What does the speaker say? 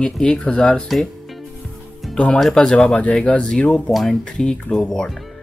1000 से, तो हमारे पास जवाब आ जाएगा 0.3 किलोवाट।